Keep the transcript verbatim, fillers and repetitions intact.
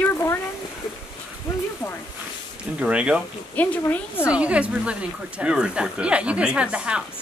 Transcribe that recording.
You were born in? Where were you born? In Durango. In Durango. So you guys were living in Cortez. We were in Cortez. Yeah, you guys had the house.